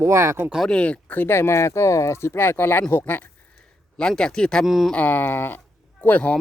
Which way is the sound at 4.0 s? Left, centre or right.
Centre.